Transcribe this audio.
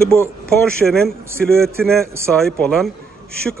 Bu Porsche'nin silüetine sahip olan şık